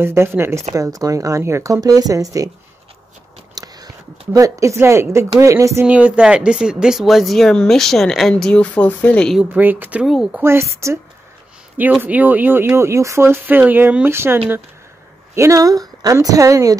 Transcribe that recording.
There's definitely spells going on here. Complacency. But it's like the greatness in you is that this was your mission and you fulfill it. You break through quest. You fulfill your mission. You know, I'm telling you.